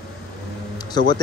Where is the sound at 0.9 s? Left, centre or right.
Centre.